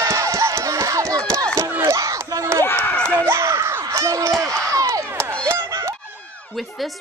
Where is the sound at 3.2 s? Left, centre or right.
Right.